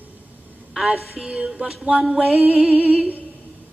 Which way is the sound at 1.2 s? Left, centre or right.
Centre.